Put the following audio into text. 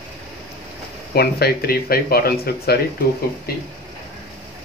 1535 cotton silk saree 250.